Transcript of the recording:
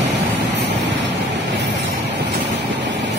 (no speech)